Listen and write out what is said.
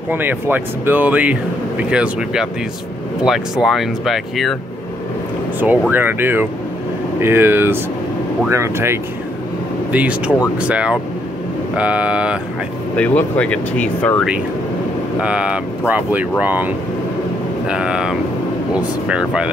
Plenty of flexibility because we've got these flex lines back here. So what we're gonna do is we're gonna take these Torx out. They look like a T30, probably wrong. We'll verify.